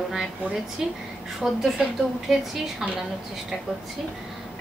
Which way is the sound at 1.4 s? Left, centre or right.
Centre.